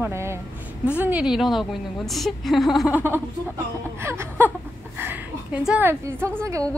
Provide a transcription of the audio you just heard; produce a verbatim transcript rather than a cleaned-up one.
무슨 일이 일어나고 있는 거지? 무섭다. 괜찮아요. 청소기 오고.